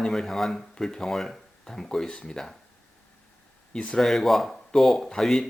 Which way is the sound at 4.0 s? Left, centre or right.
Centre.